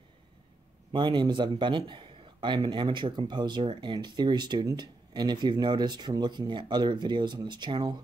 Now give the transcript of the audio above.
My name is Evan Bennett. I am an amateur composer and theory student, and if you've noticed from looking at other videos on this channel,